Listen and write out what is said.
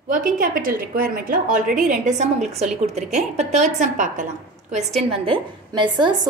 Working capital ரிக்குவயர்மெண்ட்டில் already ரெண்டு some உங்களுக்கு சொல்லி கொடுத்துருக்கேன். இப்போ தேர்ட் சம் பார்க்கலாம். கொஸ்டின் வந்து மெசர்ஸ்.